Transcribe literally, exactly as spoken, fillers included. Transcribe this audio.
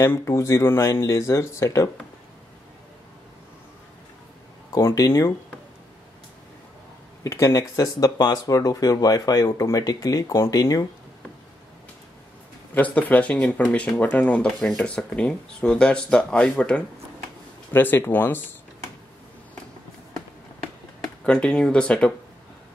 M two zero nine laser setup. Continue. It can access the password of your Wi-Fi automatically. Continue. Press the flashing information button on the printer screen. So that's the I button. Press it once. Continue the setup.